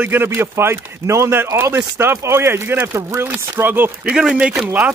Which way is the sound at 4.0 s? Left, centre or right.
Centre.